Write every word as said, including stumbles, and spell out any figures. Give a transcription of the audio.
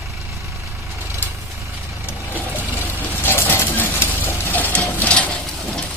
(no speech)